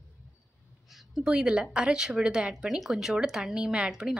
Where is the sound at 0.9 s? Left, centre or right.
Centre.